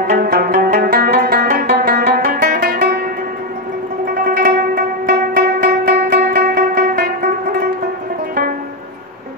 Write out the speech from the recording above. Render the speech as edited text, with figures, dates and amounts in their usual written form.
(no speech)